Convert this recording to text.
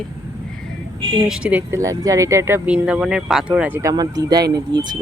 কি মিষ্টি দেখতে লাগছে। আর এটা একটা বৃন্দাবনের পাথর আছে, এটা আমার দিদা এনে দিয়েছিল।